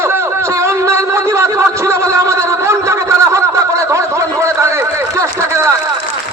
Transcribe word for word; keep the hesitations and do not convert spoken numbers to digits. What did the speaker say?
সেই অন্যায়ের প্রতিবাদ করছিল বলে আমাদের বোনটাকে তারা হত্যা করে, ধর্ষণ করে তাকে দেশটাকে তারা।